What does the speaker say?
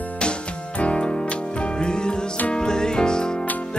There is a place.